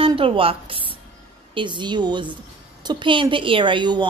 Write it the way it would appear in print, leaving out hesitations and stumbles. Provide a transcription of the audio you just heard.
Candle wax is used to paint the area you want.